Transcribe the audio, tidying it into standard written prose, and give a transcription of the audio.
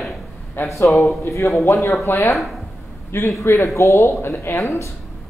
And so if you have a one-year plan, you can create a goal, an end.